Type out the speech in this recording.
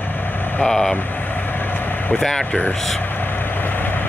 With actors.